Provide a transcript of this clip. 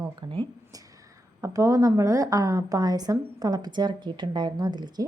നോക്കണേ. അപ്പോൾ നമ്മൾ പായസം തിളപ്പിച്ചിറക്കിയിട്ടുണ്ടായിരുന്നു അതിലേക്ക്.